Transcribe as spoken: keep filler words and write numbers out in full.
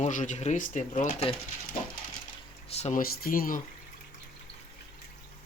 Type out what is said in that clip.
Можуть гризти, брати самостійно.